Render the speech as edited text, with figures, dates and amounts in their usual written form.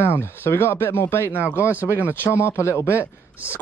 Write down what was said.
So we got a bit more bait now, guys, so we're going to chum up a little bit.